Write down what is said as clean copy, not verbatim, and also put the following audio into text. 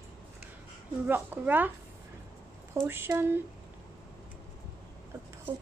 Rockruff, Potion, a